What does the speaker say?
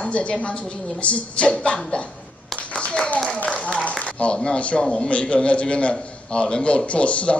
长者健康促进，你们是最棒的，谢谢。好，那希望我们每一个人在这边呢，能够做适当。